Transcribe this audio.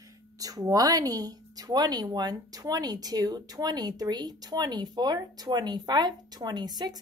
20, 21, 22, 23, 24, 25, 26,